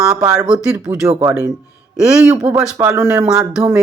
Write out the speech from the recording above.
মা পার্বতীর পুজো করেন। এই উপবাস পালনের মাধ্যমে।